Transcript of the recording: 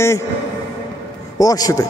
Wash it.